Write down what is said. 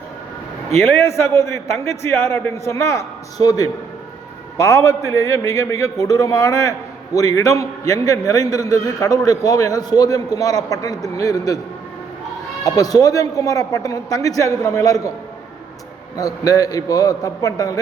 இளைய சகோதரி தங்கச்சி யார் அப்படின்னு சொன்னா சோதோம். பாவத்திலேயே மிக மிக கொடூரமான ஒரு இடம் எங்க நிறைந்திருந்தது? கடவுளுடைய கோபம் எங்க? சோதோம் கொமோரா பட்டணத்தின் மேல் இருந்தது. அப்ப சோதோம் கொமோரா பட்டணம் தங்கச்சி ஆகுது நம்ம எல்லாருக்கும். இப்போ தப்பு பண்ணிட்டாங்களே.